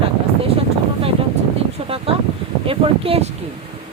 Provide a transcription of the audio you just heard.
টাকা। সেশা ছোটোটা এটা হচ্ছে 300 টাকা। এরপর কেশকি।